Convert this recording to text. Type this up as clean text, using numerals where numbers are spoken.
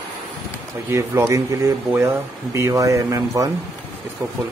और ये व्लॉगिंग के लिए बोया BYMM1, इसको खोल।